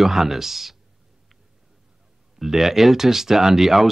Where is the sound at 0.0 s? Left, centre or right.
Centre.